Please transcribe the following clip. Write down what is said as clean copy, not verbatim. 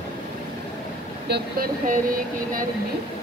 Dr. Heri Kinardi.